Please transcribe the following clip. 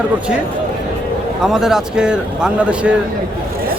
করছি। আমাদের আজকের বাংলাদেশের।